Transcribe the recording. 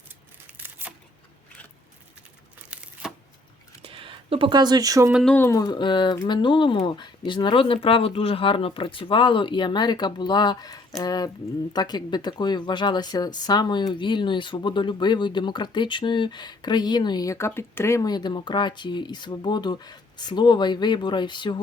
Ну, показують, що в минулому міжнародне право дуже гарно працювало, і Америка була так, якби такою вважалася самою вільною, свободолюбивою, демократичною країною, яка підтримує демократію і свободу слова, і вибору, і всього.